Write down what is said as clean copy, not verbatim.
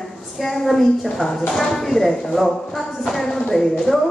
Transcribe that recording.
Esquerra, mitja pausa, escampi dreta, lock, pas esquerra enrere, dos.